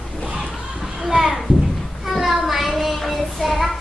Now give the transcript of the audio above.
Hello, my name is Sarah.